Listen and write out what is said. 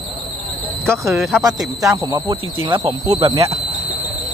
ก็คือถ้าป้าติ๋มจ้างผมมาพูดจริง ๆ แล้วผมพูดแบบเนี้ย